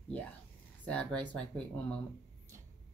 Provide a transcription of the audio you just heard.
Yeah. Say our grace right quick. One moment.